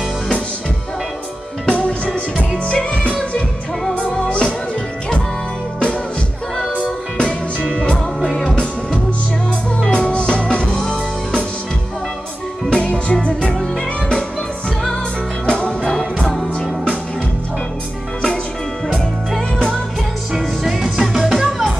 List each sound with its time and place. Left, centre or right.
1.7 s music: left
4.1 s music: left
6.7 s music: left
12.6 s music: left
15.4 s music: left
20.3 s music: centre